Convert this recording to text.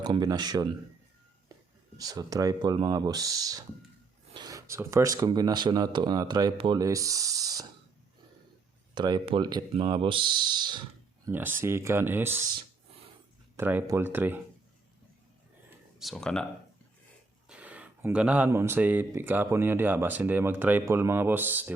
Kombinasyon. So triple, mga boss. So first kombinasyon nato na triple is 888, mga boss. Nya second is 333. So kana kung ganahan mo unsay pikapon niyo diha, basin di mag triple, mga boss.